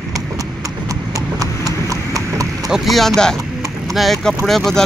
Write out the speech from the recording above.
اوہ کی آہندا اے؟ نئے کپڑے بدل۔